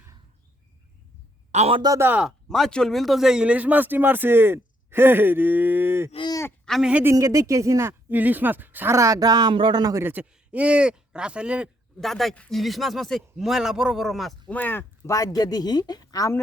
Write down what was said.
আমার দাদা মাছ চলবিল তো যে ইলিশ মাছটি মারছেন, হে রে। আমি সেদিনকে দেখেছি না ইলিশ মাছ সারা গ্রাম রটনা করেছে। এ রাসাইলের দাদাই ইলিশ মাছ মাছে ময়লা বড় বড় মাছ উমায়া বাদ দিয়ে দিহি। আমনে।